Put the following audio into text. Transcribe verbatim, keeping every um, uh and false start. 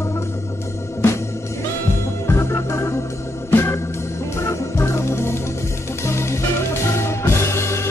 (no speech)